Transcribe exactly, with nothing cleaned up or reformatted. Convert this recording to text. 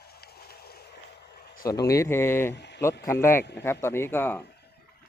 ส่วนตรงนี้เท รถคันแรกนะครับ ตอนนี้ก็